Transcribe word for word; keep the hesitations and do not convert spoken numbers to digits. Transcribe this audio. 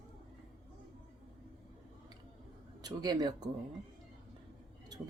조개 미역국. 조개.